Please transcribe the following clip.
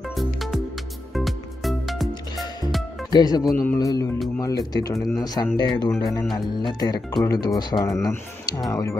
Guys, അപ്പോൾ നമ്മൾ ലുലു മാളിൽ എത്തിയിട്ടുണ്ട്. ഇന്ന് സൺഡേ ആയതുകൊണ്ട് തന്നെ നല്ല തിരക്കുള്ളൊരു ദിവസമാണിന്ന്. ഒരുപാട്.